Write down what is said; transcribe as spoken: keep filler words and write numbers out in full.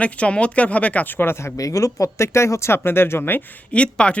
অনেক চমৎকারভাবে কাজ করা থাকবে। এগুলো প্রত্যেকটাই হচ্ছে আপনাদের জন্যই ঈদ পার্টি।